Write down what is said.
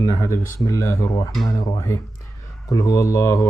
അഹദ്. ബിസ്മില്ലാഹിർ റഹ്മാനിർ റഹീം. ഖുൽ ഹുവല്ലാഹു.